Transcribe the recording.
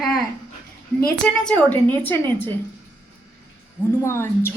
হ্যাঁ, নেচে নেচে ওঠে, নেচে নেচে। হনুমান।